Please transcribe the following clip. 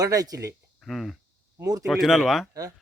Bird chilli. 3 ತಿಂಗಳು. ತಿನ್ನಲ್ವಾ?